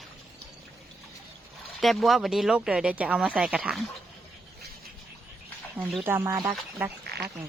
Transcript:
แต่บัวบ่ดีลกเด้อ เดี๋ยวจะเอามาใส่กระถาง ดูตามมาดัก ดัก ดัก